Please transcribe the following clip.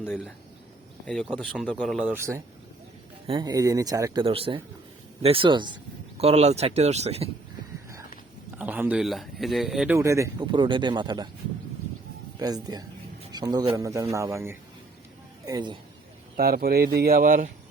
আলহামদুলিল্লাহ। এই যে কত সুন্দর করলা ধরছে। হ্যাঁ, এই যে নিচে আরেকটা ধরছে, দেখছো? করলা চারটে ধরছে, আলহামদুলিল্লাহ। এই যে এটা উঠে দে, উপরে উঠে দে মাথাটা, প্যাঁচ দিয়া সুন্দর করে, না যেন না ভাঙে। এই যে তারপরে এইদিকে আবার।